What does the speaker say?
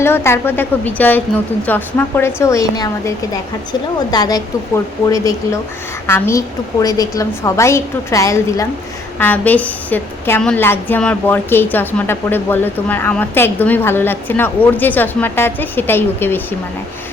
তারপর দেখো বিজয় নতুন চশমা করেছে, ও এনে আমাদেরকে দেখাচ্ছিল। ও দাদা একটু পরে দেখলো, আমি একটু পরে দেখলাম, সবাই একটু ট্রায়াল দিলাম। বেশ কেমন লাগছে আমার বরকে এই চশমাটা পরে বলো তোমার? আমার তো একদমই ভালো লাগছে না, ওর যে চশমাটা আছে সেটাই ওকে বেশি মানায়।